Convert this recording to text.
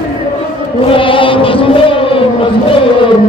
مظلوم مظلوم۔